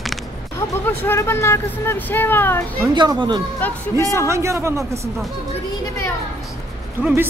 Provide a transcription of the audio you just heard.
Ha baba, şu arabanın arkasında bir şey var. Hangi arabanın? Bak şu beyaz. Nisa, hangi arabanın arkasında? Griyle beyaz bir şey. Durun bir.